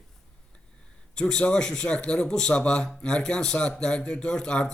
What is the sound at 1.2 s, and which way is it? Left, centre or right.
Speech, centre.